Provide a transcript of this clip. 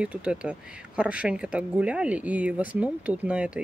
Тут это хорошенько так гуляли, и в основном тут на этой